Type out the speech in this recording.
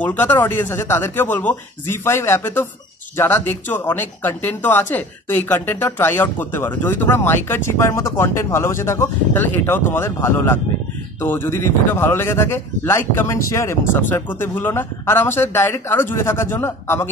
কলকাতার অডিয়েন্স আছে তাদেরকেও বলবো, ZEE5 অ্যাপে তো যারা দেখছো অনেক কন্টেন্ট তো আছে, তো এই কন্টেন্টটাও ট্রাই আউট করতে পারো। যদি তোমরা মাইকার চিপার মতো কন্টেন্ট ভালোবেসে থাকো তাহলে এটাও তোমাদের ভালো লাগবে। তো যদি রিভিউটা ভালো লেগে থাকে like, comment, share এবং সাবস্ক্রাইব করতে ভুলো না। আর আমার সাথে ডাইরেক্ট আরও জুড়ে থাকার জন্য আমাকে।